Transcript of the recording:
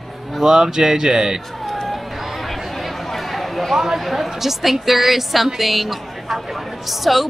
Love JJ. I just think there is something so